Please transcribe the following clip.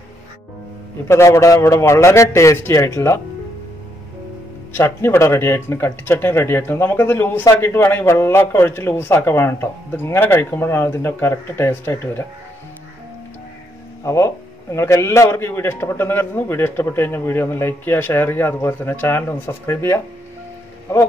ഇപ്പോൾ ഇവിടെ വളരെ ടേസ്റ്റി ആയിട്ടുള്ള ചട്നി ഇവിടെ റെഡി ആയിട്ടുണ്ട്. കട്ടിച്ചട്നി റെഡി ആയിട്ടുണ്ട്. നമുക്കിത് ലൂസാക്കിയിട്ട് വേണമെങ്കിൽ വെള്ളമൊക്കെ ഒഴിച്ച് ലൂസാക്കാൻ വേണം കേട്ടോ. ഇതിങ്ങനെ കഴിക്കുമ്പോഴാണ് ഇതിന്റെ കറക്റ്റ് ടേസ്റ്റായിട്ട് വരിക. അപ്പോൾ നിങ്ങൾക്ക് എല്ലാവർക്കും ഈ വീഡിയോ ഇഷ്ടപ്പെട്ടെന്ന് കരുതുന്നു. വീഡിയോ ഇഷ്ടപ്പെട്ട് കഴിഞ്ഞാൽ വീഡിയോ ഒന്ന് ലൈക്ക് ചെയ്യുക, ഷെയർ ചെയ്യുക, അതുപോലെ തന്നെ ചാനൽ ഒന്ന് സബ്സ്ക്രൈബ് ചെയ്യുക. അപ്പോൾ.